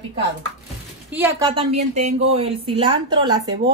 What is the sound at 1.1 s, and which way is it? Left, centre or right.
A woman's voice, centre.